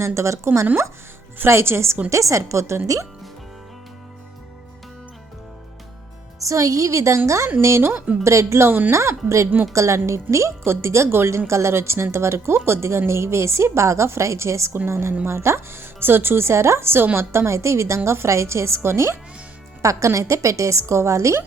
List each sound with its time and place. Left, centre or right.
0.0 s a woman's voice: right
1.5 s a woman's voice: right
2.0 s a woman's voice: right
6.4 s a woman's voice: right
7.3 s a woman's voice: right
7.8 s speech: right
8.2 s a woman's voice: right
10.3 s a woman's voice: right
12.5 s a woman's voice: right
19.8 s a woman's voice: right